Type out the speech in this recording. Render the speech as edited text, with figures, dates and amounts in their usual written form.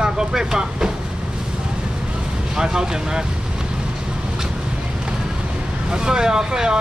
3个800，来头前来。啊，水啊水啊。